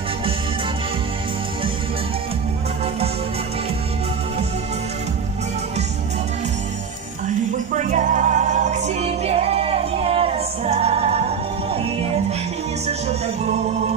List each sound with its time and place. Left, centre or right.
7.7 s music: right